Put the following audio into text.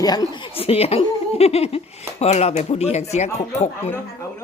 ยง เสียง พอเราแบบผู้ดีแห่งเสียงคกๆ อยู่